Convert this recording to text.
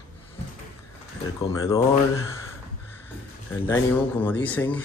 El comedor, el dining room, como dicen.